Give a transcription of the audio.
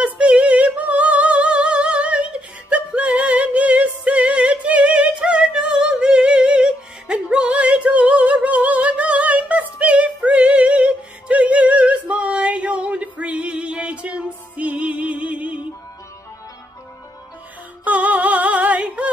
Be mine. The plan is set eternally, and right or wrong, I must be free to use my own free agency. I